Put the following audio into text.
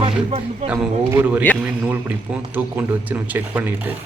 வந்து நம்ம ஒவ்வொரு வரைக்குமே நூல் பிடிப்போம். தூக்குண்டு வச்சு நம்ம செக் பண்ணிவிட்டு.